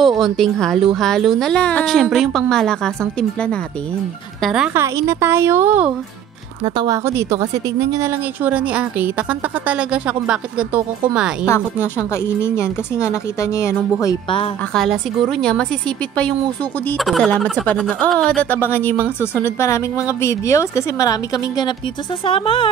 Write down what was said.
Onting halo-halo na lang. At syempre yung pangmalakasang timpla natin. Tara, kain na tayo! Natawa ko dito kasi tignan nyo na lang itsura ni Aki. Takang-taka talaga siya kung bakit ganito ko kumain. Takot nga siyang kainin yan kasi nga nakita niya yan nung buhay pa. Akala siguro niya masisipit pa yung nguso ko dito. Salamat sa panonood at abangan niyo yung mga susunod pa naming mga videos kasi marami kaming ganap dito sa Samar.